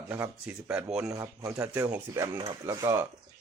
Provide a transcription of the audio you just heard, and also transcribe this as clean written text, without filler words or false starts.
นะครับ 48 โวลต์นะครับพร้อม charger 60 แอมป์นะครับ แล้วก็